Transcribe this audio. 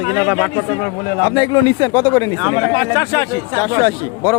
আপনি এগুলো নিচ্ছেন কত করে নিচ্ছেন? 480। 480। বড়।